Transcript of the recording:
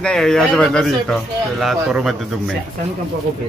Na area sa banda dito. So, lahat puro madudumi. Saan ka pa?